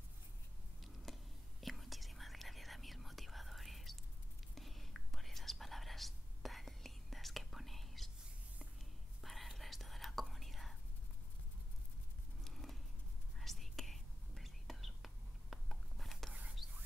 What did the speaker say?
Y muchísimas gracias a mis motivadores por esas palabras tan lindas que ponéis para el resto de la comunidad. Así que besitos para todos.